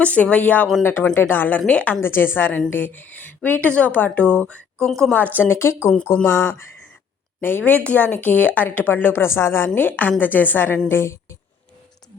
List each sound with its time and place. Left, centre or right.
0.0 s speech: centre
4.9 s speech: centre
5.1 s speech: left
7.6 s speech: left